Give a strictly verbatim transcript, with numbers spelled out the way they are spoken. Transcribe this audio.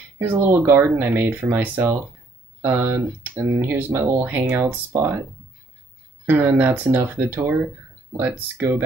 Here's a little garden I made for myself. Um, and here's my little hangout spot. And that's enough of the tour. Let's go back.